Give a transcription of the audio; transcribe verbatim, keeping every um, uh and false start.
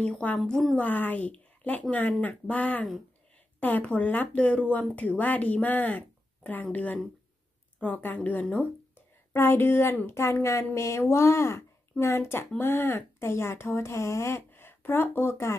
มีความวุ่นวายและงานหนักบ้าง แต่ผลลัพธ์โดยรวมถือว่าดีมาก กลางเดือน รอกลางเดือนเนาะ ปลายเดือนการงานแม้ว่างานจะมากแต่อย่าท้อแท้ เพราะโอกาส